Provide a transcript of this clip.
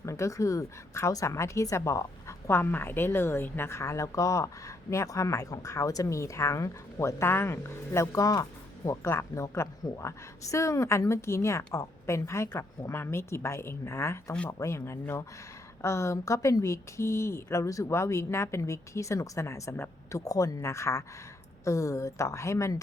มันก็คือเขาสามารถที่จะบอกความหมายได้เลยนะคะแล้วก็เนี่ยความหมายของเขาจะมีทั้งหัวตั้ง แล้วก็หัวกลับเนาะกลับหัว ซึ่งอันเมื่อกี้เนี่ยออกเป็นไพ่กลับหัวมาไม่กี่ใบเองนะ ต้องบอกว่าอย่างนั้นเนาะ ก็เป็น week ที่เรารู้สึกว่า week หน้าเป็น week ที่สนุกสนานสำหรับทุกคนนะคะ เออต่อให้มัน